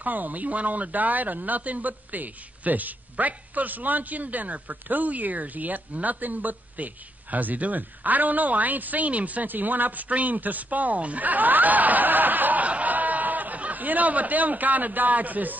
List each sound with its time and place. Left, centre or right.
0.0 s speech: right